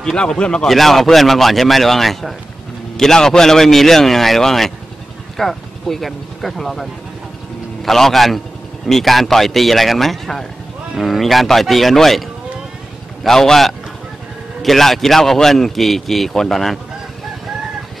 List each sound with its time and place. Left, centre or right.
0.0 s speech: centre
0.7 s a man's voice: centre